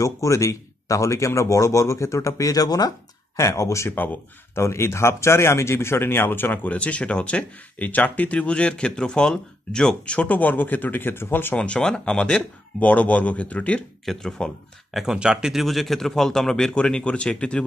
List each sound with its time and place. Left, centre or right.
0.0 s speech: left
3.3 s speech: left
3.9 s speech: left
4.6 s speech: left
11.5 s speech: centre
14.0 s speech: centre